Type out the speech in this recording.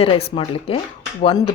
Rice ಮಾಡಲಿಕ್ಕೆ ಒಂದು.